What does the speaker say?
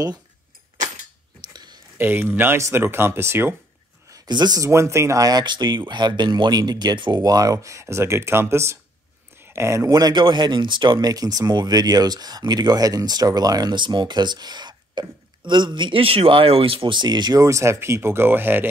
A nice little compass here, because this is one thing I actually have been wanting to get for a while, as a good compass. And when I go ahead and start making some more videos, I'm going to go ahead and start relying on this more, because the issue I always foresee is you always have people go ahead.